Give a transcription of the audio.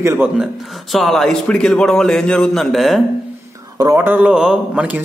వెళ్ళిపోతుంది. సో అలా హై స్పీడ్కి వెళ్ళిపోవడం వల్ల ఏం జరుగుతుందంటే రోటర్లో మనకి.